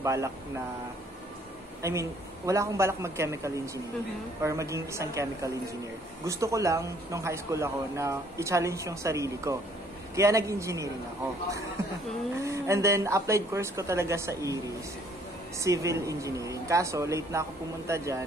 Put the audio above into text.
Balak na, I mean, wala akong balak mag-chemical engineer or maging isang chemical engineer. Gusto ko lang, nung high school ako, na i-challenge yung sarili ko. Kaya nag-engineering ako. And then, applied course ko talaga sa IRIS, civil engineering. Kaso, late na ako pumunta dyan.